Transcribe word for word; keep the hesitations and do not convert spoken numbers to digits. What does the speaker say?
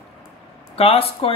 Cos square.